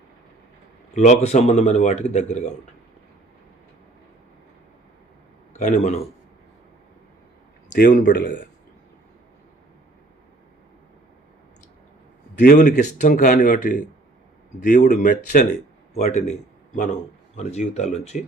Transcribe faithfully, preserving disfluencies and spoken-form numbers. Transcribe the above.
లోక సంబంధమైన వాటికి దగ్గరగా ఉంటారు. కానీ మనం దేవుని బిడలుగా దేవునికి ఇష్టం కాని వాటి, దేవుడు మెచ్చని వాటిని మనం మన జీవితాల్లోంచి.